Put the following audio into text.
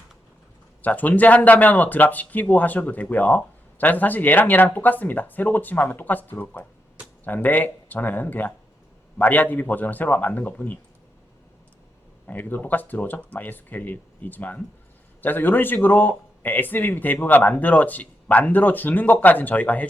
자, 존재한다면 뭐 drop 시키고 하셔도 되고요. 자, 그래서 사실 얘랑 얘랑 똑같습니다. 새로 고침하면 똑같이 들어올 거예요. 자, 근데 저는 그냥 MariaDB 버전을 새로 만든 것 뿐이에요. 자, 여기도 똑같이 들어오죠. MySQL이지만. 자, 그래서 이런 식으로 SBB dev가 만들어 주는 것까지는 저희가 해줄.